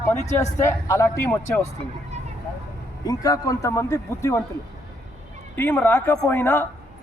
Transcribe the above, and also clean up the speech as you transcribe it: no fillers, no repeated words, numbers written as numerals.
పని చేస్తే అలా టీం వచ్చే వస్తుంది. ఇంకా కొంతమంది బుద్ధివంతులు, టీం రాకపోయినా.